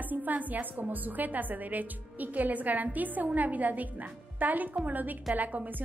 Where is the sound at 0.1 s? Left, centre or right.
Right.